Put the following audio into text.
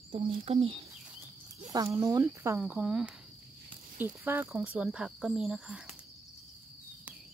ตรงนี้ก็มี ฝั่งนู้นฝั่งของ อีกฟากของสวนผักก็มีนะคะ